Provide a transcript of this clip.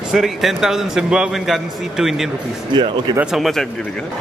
Sorry, 10,000 Zimbabwean currency to Indian rupees. Yeah, okay, that's how much I'm giving. Huh?